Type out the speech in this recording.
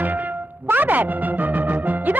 Father.